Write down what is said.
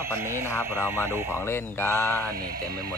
วันนี้นะครับเรามาดูของเล่นกันนี่เต็มไปหมด